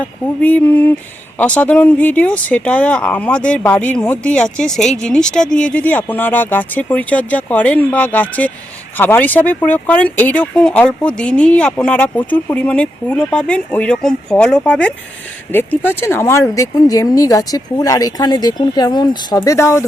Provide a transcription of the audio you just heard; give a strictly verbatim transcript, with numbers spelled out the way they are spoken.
খুবই অসাধারণ ভিডিও, সেটা আমাদের বাড়ির মধ্যেই আছে। সেই জিনিসটা দিয়ে যদি আপনারা গাছে পরিচর্যা করেন বা গাছে খাবার হিসাবে প্রয়োগ করেন, এইরকম অল্প দিনই আপনারা প্রচুর পরিমাণে ফুলও পাবেন, ওই রকম ফলও পাবেন। দেখতে পাচ্ছেন আমার দেখুন যেমনি গাছে ফুল, আর এখানে দেখুন কেমন সবেদাও।